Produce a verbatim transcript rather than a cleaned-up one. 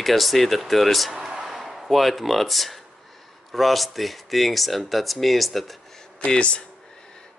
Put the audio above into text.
You can see that there is quite much rusty things, and that means that these.